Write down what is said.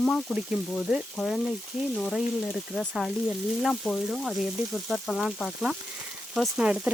குடிக்கும்போது குழந்தைக்கு நுரையீரலில் இருக்கிற சளி எல்லாம் போயிடும். அது எப்படி ப்ரிப்பேர் பண்ணலான்னு பார்க்கலாம். ஃபர்ஸ்ட் நான் எடுத்துருக்க.